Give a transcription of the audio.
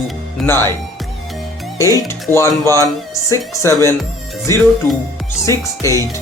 9 811670268।